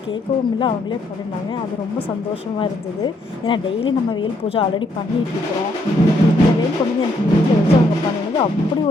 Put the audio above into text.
கேட்கவும் இல்லை, அவங்களே பண்ணினாங்க. அது ரொம்ப சந்தோஷமாக இருந்தது. ஏன்னா டெய்லி நம்ம வேல் பூஜை ஆல்ரெடி பண்ணிகிட்ருக்குறோம். இந்த வேல் கொண்டு வந்து எனக்கு வீட்டில் வச்சு அவங்க பண்ணினது அப்படி.